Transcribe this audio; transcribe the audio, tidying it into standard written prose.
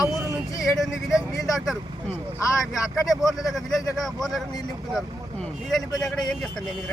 ఊరు నుంచి 7-8 విలేజ్ నీళ్ళు తాగుతారు. అక్కడనే బోర్ల దగ్గర, విలేజ్ దగ్గర బోర్ల దగ్గర నీళ్ళు నింపుతున్నారు. నీళ్ళు వెళ్ళిపోయినా అక్కడ ఏం చేస్తాం మేము?